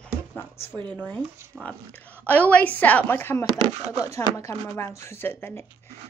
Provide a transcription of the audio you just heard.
That's really annoying. I always set up my camera first. I've got to turn my camera around because then it.